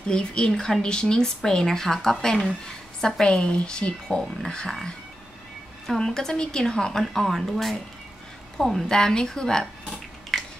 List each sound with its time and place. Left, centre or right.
0.1 s speech: centre
5.9 s a woman's voice: centre
8.8 s a sound: centre